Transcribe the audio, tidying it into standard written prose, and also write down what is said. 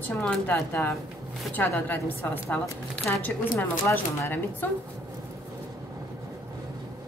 Ćemo onda da ću ja da odradim sve ostalo. Znači, uzmemo vlažnu maramicu.